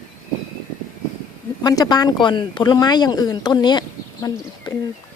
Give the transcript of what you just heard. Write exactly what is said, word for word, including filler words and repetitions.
มันจะบานก่อนผลไม้อย่างอื่นต้นเนี้ย มันเป็น